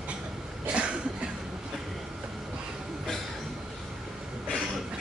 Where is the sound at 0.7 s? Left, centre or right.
Right.